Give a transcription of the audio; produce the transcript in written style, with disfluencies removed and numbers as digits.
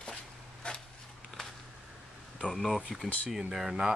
Don't know if you can see in there or not.